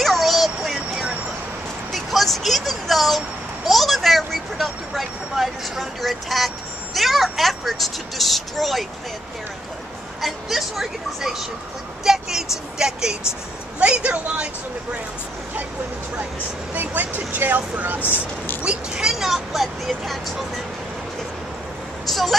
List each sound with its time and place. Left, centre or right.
0.0 s a sound: centre
3.6 s vehicle: centre
10.2 s speech: centre
16.7 s speech: right
18.0 s speech: left
18.6 s speech: centre
22.0 s vehicle: centre